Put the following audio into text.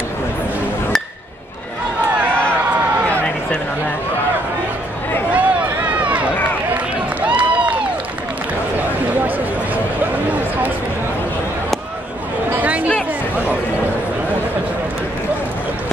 I got 97 on that. 96.